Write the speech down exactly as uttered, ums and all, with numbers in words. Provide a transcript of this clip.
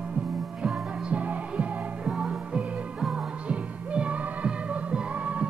Kada će je prostit doći njemu se.